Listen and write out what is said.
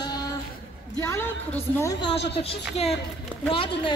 Dialog, rozmowa, że te wszystkie ładne